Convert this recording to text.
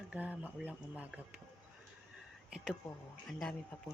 Maulang umaga po. Ito po, ang dami pa po.